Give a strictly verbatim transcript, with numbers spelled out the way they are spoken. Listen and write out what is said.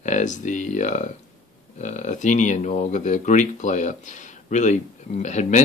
As the uh, uh, Athenian or the Greek player really had meant.